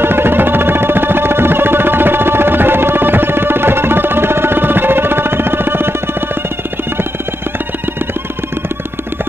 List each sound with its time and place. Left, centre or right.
0.0 s music: right